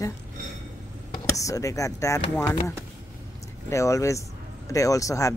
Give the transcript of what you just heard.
So they got that one. They also have